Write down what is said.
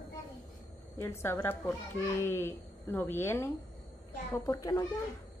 Él sabrá por qué no viene o por qué no llama.